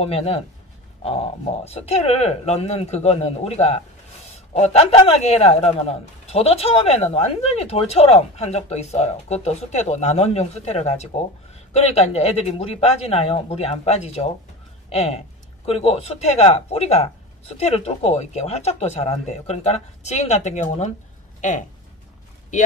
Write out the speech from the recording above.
보면은 뭐 수태를 넣는 그거는 우리가 단단하게 해라 이러면은 저도 처음에는 완전히 돌처럼 한 적도 있어요. 그것도 수태도 난원용 수태를 가지고. 그러니까 이제 애들이 물이 빠지나요? 물이 안 빠지죠. 예. 그리고 수태가 뿌리가 수태를 뚫고 이렇게 활짝도 잘 안 돼요. 그러니까 지금 같은 경우는 예. 이